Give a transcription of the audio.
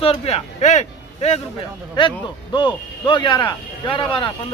100 रुपया, एक, 1 रुपया, 1 2 2 2 11 11 12 15।